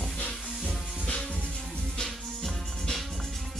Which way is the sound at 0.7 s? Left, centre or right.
Left.